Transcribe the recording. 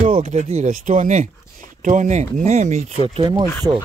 Sok da diraš, to ne. To ne, ne Mico, to je moj sok.